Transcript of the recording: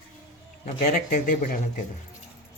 ನಾವು ಬೇರೆ ತೆಗೆದೇ ಬಿಡೋಣಂತಿದು.